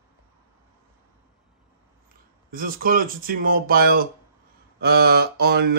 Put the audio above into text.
This is Call of Duty Mobile on